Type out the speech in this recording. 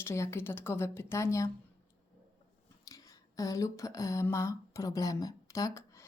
Jakieś dodatkowe pytania lub ma problemy, tak?